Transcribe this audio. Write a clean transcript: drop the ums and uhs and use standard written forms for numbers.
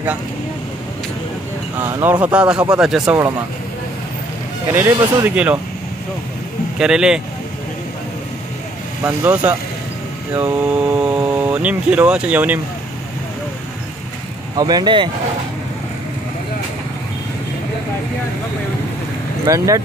نور خو تا ته ښه پته چې څه وړم. کریلې په څو دي کیلو؟ کریلې 50، یو نیم کیلو واچوه، یو نیم. او بینډې؟ بینډې.